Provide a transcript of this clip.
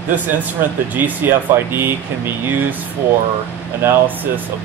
This instrument, the GC-FID, can be used for analysis of